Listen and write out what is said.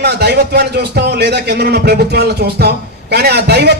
దైవత్వాన్ని చూస్తాం లేదా కింద ఉన్న ప్రభుత్వాలను చూస్తాం. కానీ ఆ దైవ